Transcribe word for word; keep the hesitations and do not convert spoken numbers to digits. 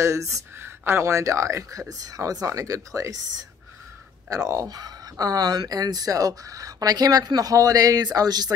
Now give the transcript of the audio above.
I don't wanna die, 'cause I was not in a good place at all. Um, and so when I came back from the holidays, I was just like,